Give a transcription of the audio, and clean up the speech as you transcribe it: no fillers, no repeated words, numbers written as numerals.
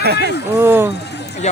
โอ้